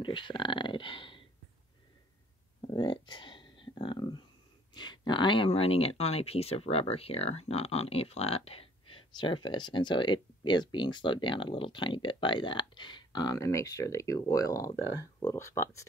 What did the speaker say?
Underside of it. Now I am running it on a piece of rubber here, not on a flat surface, and so it is being slowed down a little tiny bit by that. And make sure that you oil all the little spots.